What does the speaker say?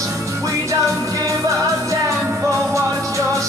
We don't give a damn for what you're